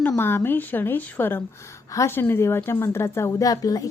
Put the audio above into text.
नमामि शनैश्वरम. हा शनिदेवाच्या मंत्राचा उद्या आपल्याला.